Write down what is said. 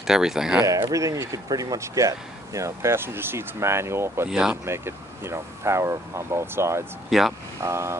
Everything, huh? Yeah, everything you could pretty much get. You know, passenger seats manual, but they didn't make it, you know, power on both sides. Yep.